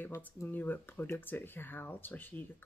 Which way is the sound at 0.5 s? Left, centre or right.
Left.